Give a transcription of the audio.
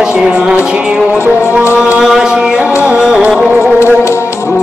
声唱大声。